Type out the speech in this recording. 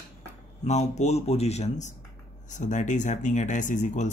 Now pole positions, so that is happening at S is equal